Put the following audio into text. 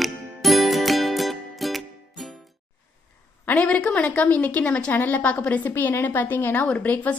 அனைவருக்கும் வணக்கம். இன்னைக்கு நம்ம சேனல்ல பார்க்க போற ரெசிபி என்னன்னு பார்த்தீங்கன்னா ஒரு பிரேக்ஃபாஸ்ட்.